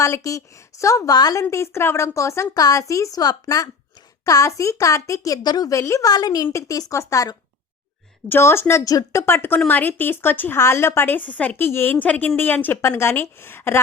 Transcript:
వాళ్ళకి. సో వాళ్ళని తీసుకురావడం కోసం కాశీ, స్వప్న, కాశీ, కార్తీక్ ఇద్దరు వెళ్ళి వాళ్ళని ఇంటికి తీసుకొస్తారు. జ్యోత్స్న జుట్టు పట్టుకుని మరీ తీసుకొచ్చి హాల్లో పడేసేసరికి ఏం జరిగింది అని చెప్పాను కానీ.